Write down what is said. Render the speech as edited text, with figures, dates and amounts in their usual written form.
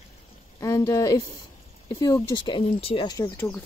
And if you're just getting into astrophotography,